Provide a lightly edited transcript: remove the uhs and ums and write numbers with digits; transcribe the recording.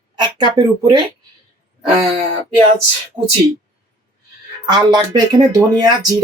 1 কাপের উপরে পেঁয়াজ কুচি, আর লাগবে এখানে ধনিয়া, জিরা।